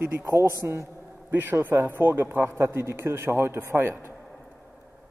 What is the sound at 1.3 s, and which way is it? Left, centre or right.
A man's voice, right.